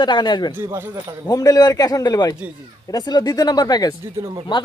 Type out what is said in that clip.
টাকা নিয়ে আসবেন। জি, বাসায় যা টাকা। Home delivery, cash on delivery. জি। এটা ছিল দ্বিতীয় নাম্বার প্যাকেজ। দ্বিতীয় নম্বর।